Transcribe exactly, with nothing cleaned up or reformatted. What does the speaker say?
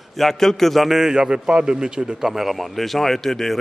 Il y a quelques années, il n'y avait pas de métier de caméraman. Les gens étaient des.